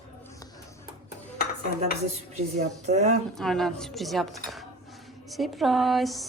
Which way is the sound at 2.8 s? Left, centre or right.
Right.